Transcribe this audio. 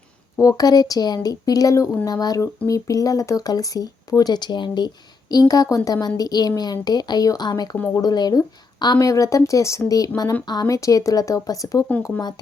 ఒక్కరే చేయండి. పిల్లలు ఉన్నవారు మీ పిల్లలతో కలిసి పూజ చేయండి. ఇంకా కొంతమంది ఏమి అంటే, అయ్యో ఆమెకు మొగుడు లేడు, ఆమె వ్రతం చేస్తుంది, మనం ఆమె చేతులతో పసుపు కుంకుమ.